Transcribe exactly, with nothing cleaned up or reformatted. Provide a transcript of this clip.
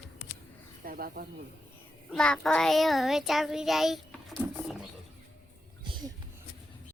તાર બાપા. બાપા એ હવે ચા પી જાય.